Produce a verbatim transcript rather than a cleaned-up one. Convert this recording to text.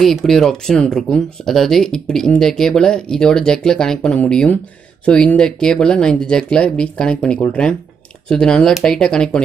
இப்படி ஒரு ஆப்ஷன் ஒன்று இருக்கும். அதாவது இப்படி இந்த கேபிளை இதோட ஜெக்கில் கனெக்ட் பண்ண முடியும். ஸோ இந்த கேபிளை நான் இந்த ஜெக்கில் இப்படி கனெக்ட் பண்ணிக்கொள்கிறேன். ஸோ இது நல்லா டைட்டாக கனெக்ட் பண்ணி.